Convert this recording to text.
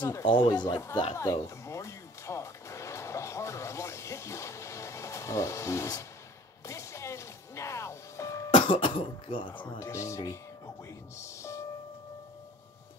Always like that, though. The more you talk, the harder I want to hit you. Oh, jeez. This ends now. Oh, God, it's not angry. Awaits.